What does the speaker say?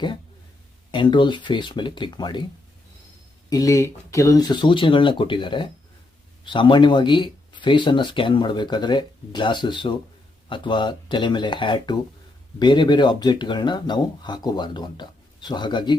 Enrol face ಮೇಲೆ click ಮಾಡಿ. ಇಲ್ಲಿ ಕೆಲವೊಂದಿಷ್ಟು ಸೂಚನೆಗಳನ್ನ ಕೊಟ್ಟಿದ್ದಾರೆ. ಸಾಮಾನ್ಯವಾಗಿ ಫೇಸನ್ನು ಸ್ಕ್ಯಾನ್ ಮಾಡಬೇಕಾದ್ರೆ ಗ್ಲಾಸಸ್ಸು ಅಥವಾ ತಲೆ ಮೇಲೆ ಹ್ಯಾಟು, ಬೇರೆ ಬೇರೆ ಆಬ್ಜೆಕ್ಟ್ಗಳನ್ನ ನಾವು ಹಾಕೋಬಾರ್ದು ಅಂತ. ಸೊ ಹಾಗಾಗಿ.